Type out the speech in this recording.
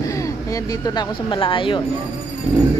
Ayan, dito na ako sa malayo. Ayan.